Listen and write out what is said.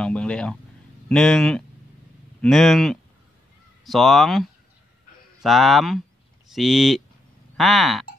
น้องเบิ่งเลย เอา หนึ่ง หนึ่ง สอง สาม สี่ ห้า